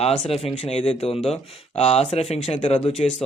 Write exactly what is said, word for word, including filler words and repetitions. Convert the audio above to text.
ఆసరా pension ఏదైతే ఉందో ఆ ఆసరా పెన్షన్ అయితే రద్దు చేస్తూ.